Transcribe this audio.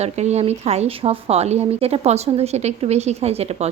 তরকারি আমি খাই, সব ফলই আমি যেটা পছন্দ সেটা একটু বেশি খাই, যেটা।